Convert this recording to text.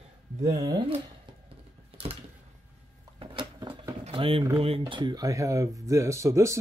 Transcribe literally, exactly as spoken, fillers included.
Then I am going to, I have this. So this